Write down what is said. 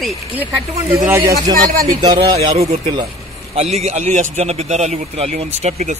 ಇಲ್ಲಿ ಕಟ್ಟಿಕೊಂಡು ಇದ್ರಾಗ ಎಷ್ಟು ಜನ ಬಿದ್ದಾರ ಯಾರೂ ಗೊತ್ತಿಲ್ಲ. ಅಲ್ಲಿ ಎಷ್ಟು ಜನ ಬಿದ್ದಾರ ಅಲ್ಲಿ ಗೊತ್ತಿಲ್ಲ. ಅಲ್ಲಿ ಒಂದು ಸ್ಟೆಪ್ ಇದೆ.